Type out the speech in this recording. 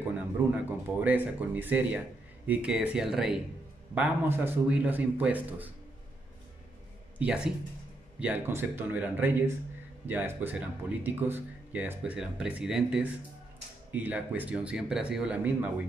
Con hambruna, con pobreza, con miseria, y que decía el rey: vamos a subir los impuestos. Y así, ya el concepto no eran reyes, ya después eran políticos, ya después eran presidentes, y la cuestión siempre ha sido la misma, güey.